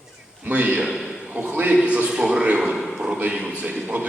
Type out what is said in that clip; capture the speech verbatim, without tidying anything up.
Ми є хохли, які за сто гривень продаються і продають.